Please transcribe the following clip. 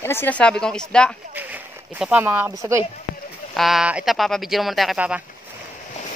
Yan ang sinasabi kong isda. Ito pa mga kabisagoy. Ito, Papa, video muna tayo kay Papa.